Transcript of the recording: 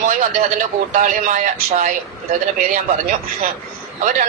അദ്ദേഹത്തിന്റെ കൂട്ടാളിയുമായ ഷായും, അദ്ദേഹത്തിന്റെ പേര് ഞാൻ പറഞ്ഞു, അവർ.